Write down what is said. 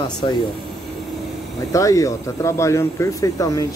Aí, ó. Mas tá aí, ó. Tá trabalhando perfeitamente.